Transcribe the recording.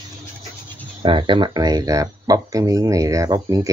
Và cái mặt này là bóc cái miếng này ra, bóc miếng keo.